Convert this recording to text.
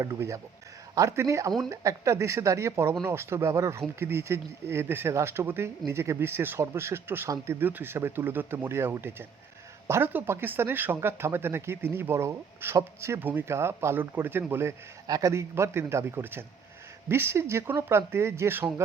ডুবে যাব। আর তিনি এমন একটা দেশে দাঁড়িয়ে পরমাণু অস্ত্র ব্যবহারের হুমকি দিয়েছেন, এ দেশের রাষ্ট্রপতি নিজেকে বিশ্বের সর্বশ্রেষ্ঠ শান্তিদূত হিসেবে তুলে ধরতে মরিয়া হয়ে উঠেছেন। ভারত ও পাকিস্তানের সংঘাত থামাতে নাকি তিনি বড় সবচেয়ে ভূমিকা পালন করেছেন বলে একাধিকবার তিনি দাবি করেছেন। বিশ্বের যে কোনো প্রান্তে যে সংঘাত।